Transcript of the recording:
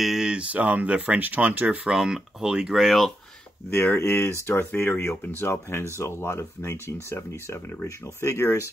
Is the French Taunter from Holy Grail. There is Darth Vader. He opens up, has a lot of 1977 original figures.